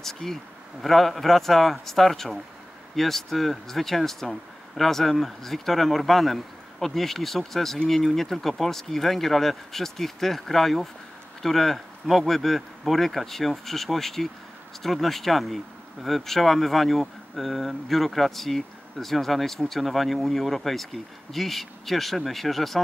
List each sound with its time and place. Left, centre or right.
0.0 s speech: centre